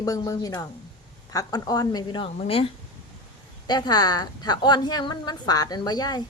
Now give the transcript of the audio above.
เบิ่งเบิ่งพี่น้อง ผักอ่อนๆไหมพี่น้องเบิ่งเนี่ย แต่ถ้าอ่อนแห้งมันฝาดอันบ่ยาย